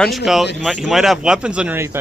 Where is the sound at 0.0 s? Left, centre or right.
Centre.